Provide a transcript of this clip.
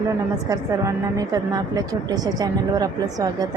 Hello, नमस्कार सर्वांना. मी पद्मा, आपल्या छोट्याशा चॅनलवर आपलं स्वागत.